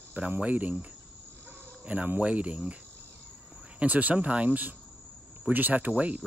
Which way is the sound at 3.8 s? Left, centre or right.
Right.